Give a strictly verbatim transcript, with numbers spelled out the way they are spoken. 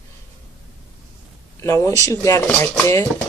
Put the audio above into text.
Now once you've got it like that,